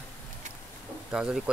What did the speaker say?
To ajori.